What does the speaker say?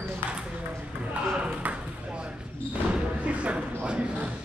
6-7.